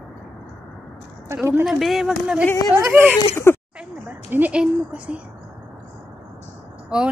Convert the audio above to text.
Wag na, be. Wag na, be. Kain na ba? Ini-end mo kasi.